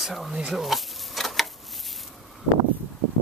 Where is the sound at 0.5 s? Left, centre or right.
Centre.